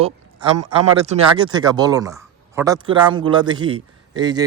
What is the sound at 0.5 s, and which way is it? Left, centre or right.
Speech, right.